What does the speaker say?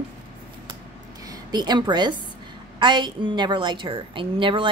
The Empress. I never liked her. I never liked